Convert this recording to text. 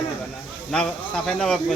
না, Chapainawabganj.